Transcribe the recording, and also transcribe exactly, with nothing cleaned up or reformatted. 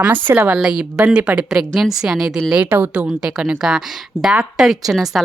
సమస్యల వల్ల ఇబ్బంది పడి ప్రెగ్నెన్సీ అనేది లేట్ అవుతూ ఉంటే కనుక డాక్టర్ ఇచ్చిన సలహా.